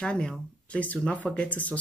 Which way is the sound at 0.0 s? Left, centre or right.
Centre.